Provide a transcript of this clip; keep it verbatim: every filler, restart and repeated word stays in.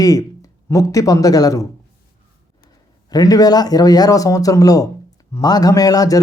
ముక్తి పొందగలరు. రెండు వేల ఇరవై ఆరవ సంవత్సరంలో మాఘమేళా జరుగు.